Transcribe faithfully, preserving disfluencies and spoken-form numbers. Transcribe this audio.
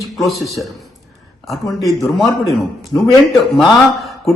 Close చేశారు. అటువంటి దుర్మార్గుడి నువ్వు. నువ్వేంటో మా.